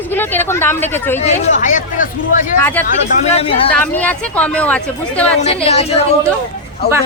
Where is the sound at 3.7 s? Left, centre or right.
Centre.